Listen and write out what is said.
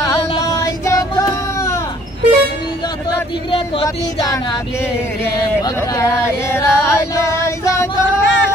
लैजाऊ। तिमी जस्तो तिग्रे कतिजना बिग्रे भोग्याएर लैजाऊ।